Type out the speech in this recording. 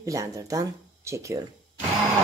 Blender'dan çekiyorum.